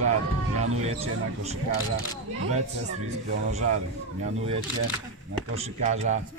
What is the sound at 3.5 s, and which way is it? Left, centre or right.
Speech, centre.